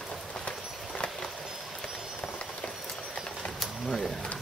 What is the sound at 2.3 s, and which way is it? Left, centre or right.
Run, centre.